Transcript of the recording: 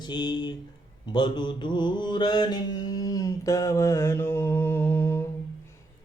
ಬಲು ದೂರ ನಿಂತವನು.